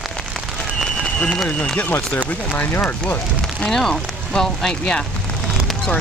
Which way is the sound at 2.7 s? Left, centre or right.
Left.